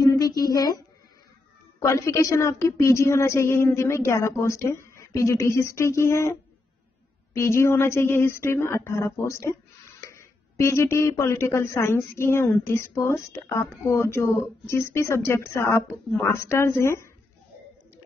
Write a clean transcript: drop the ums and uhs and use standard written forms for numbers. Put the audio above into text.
हिंदी की है। क्वालिफिकेशन आपकी पीजी होना चाहिए हिंदी में, 11 पोस्ट है। पीजीटी हिस्ट्री की है, पीजी होना चाहिए हिस्ट्री में, 18 पोस्ट है। PGT political science की है, 29 पोस्ट। आपको जो जिस भी सब्जेक्ट से आप मास्टर्स हैं।